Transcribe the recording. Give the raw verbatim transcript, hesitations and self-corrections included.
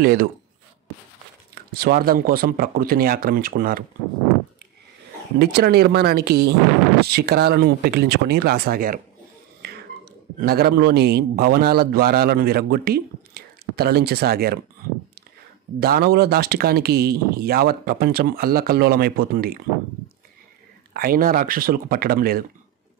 లేదు. స్వార్థం కోసం ప్రకృతిని ఆక్రమించుకున్నారు. నిచ్చెన నిర్మాణానికి శిఖరాలను పెకిలించుకొని రాసాగారు. నగరంలోని భవనాల ద్వారాలను విరగ్గొట్టి తరలించసాగారు. దానవుల దాష్టికానికి యావత్ ప్రపంచం అల్లకల్లోలమైపోతుంది. అయినా రాక్షసులకు పట్టడం లేదు.